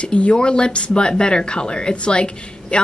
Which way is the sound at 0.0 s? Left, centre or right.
Left.